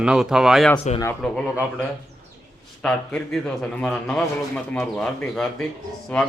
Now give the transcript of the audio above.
9 થવા આવ્યા છે અને આપણો વ્લોગ આપણે સ્ટાર્ટ કરી દીધો છે અને અમારા નવા વ્લોગમાં તમારું હાર્દિક હાર્દિક સ્વાગત.